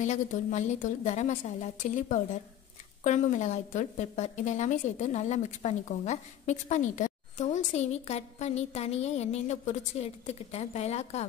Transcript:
மிளகுத்தூள், மல்லித்தூள், garam masala, chilli powder, குழம்பு மிளகாய்த்தூள், பெப்பர் இதெல்லாமே சேர்த்து நல்லா மிக்ஸ் பண்ணிக்கோங்க. மிக்ஸ் பண்ணிவிட்டு தோல் சீவி கட் பண்ணி தனியாக எண்ணெயில் பொரித்து எடுத்துக்கிட்ட பெலாக்காவை.